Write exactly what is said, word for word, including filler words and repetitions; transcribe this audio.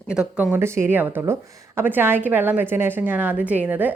ഇതൊക്കെ അങ്ങോട്ട് ശരിയാവത്തുള്ളൂ. അപ്പോൾ ചായക്ക് വെള്ളം വെച്ചതിന് ശേഷം ഞാൻ ആദ്യം ചെയ്യുന്നത്.